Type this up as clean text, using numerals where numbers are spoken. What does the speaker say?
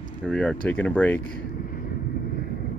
Here we are taking a break.